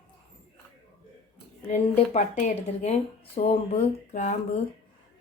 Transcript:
2 பட்டை எடுத்திருக்கேன். சோம்பு, கிராம்பு.